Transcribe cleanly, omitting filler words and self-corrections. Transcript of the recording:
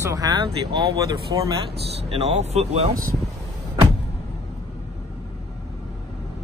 Also have the all-weather floor mats and all footwells.